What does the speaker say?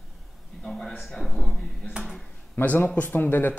Então parece que a Adobe resolveu. Mas eu não costumo deletar.